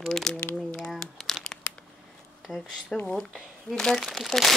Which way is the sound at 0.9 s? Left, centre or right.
Centre.